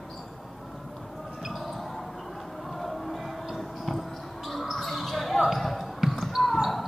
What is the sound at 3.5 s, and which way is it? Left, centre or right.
Basketball bounce, centre.